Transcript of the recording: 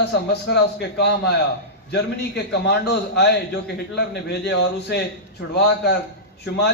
सा मस्खरा उसके काम आया। जर्मनी के कमांडोज आए जो कि हिटलर ने भेजे और उसे छुड़वा कर शुमाली।